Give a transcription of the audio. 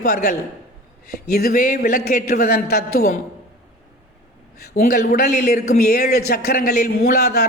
இதுவே விளக்கேற்றுவதன் தத்துவம். உங்கள் உடலில் இருக்கும் 7 சக்கரங்களில் மூலாதார.